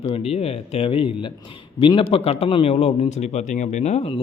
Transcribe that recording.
வேண்டிய தேவை இல்லை. விண்ணப்ப கட்டணம் எவ்வளோ அப்படின்னு சொல்லி பார்த்தீங்க அப்படின்னா